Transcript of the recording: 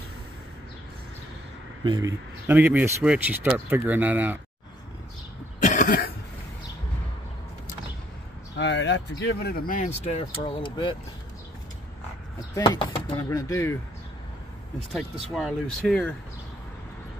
Maybe. Let me get me a switch and start figuring that out. All right, after giving it a man stare for a little bit, I think what I'm going to do is take this wire loose here.